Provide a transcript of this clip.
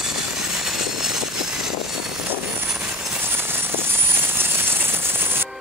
(no speech)